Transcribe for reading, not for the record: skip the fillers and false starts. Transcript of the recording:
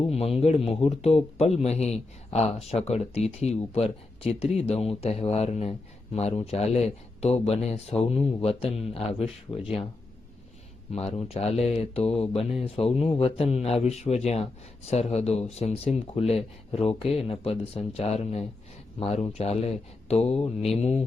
મંગળ મુહૂર્તો પલ મહી, આ શકળ તિથિ ઉપર ચિતરી દઉં તહેવારને. મારું ચાલે તો બને સૌનું વતન આ વિશ્વ જ્યાં, મારું ચાલે તો બને સૌનું વતન આ વિશ્વ જ્યાં, સરહદો સિમસિમ ખુલે રોકે ન પદ સંચારને. મારું ચાલે તો નીમું.